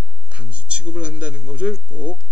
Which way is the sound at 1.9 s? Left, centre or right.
Right.